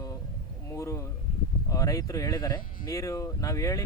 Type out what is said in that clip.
ಮೂರು ರೈತರು ಹೇಳಿದ್ದಾರೆ. ನೀರು ನಾವು ಹೇಳಿ.